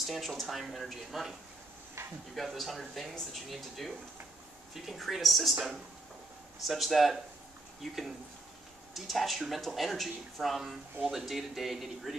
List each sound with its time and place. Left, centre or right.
0.0 s speech: centre
2.0 s frying: right
2.3 s speech: centre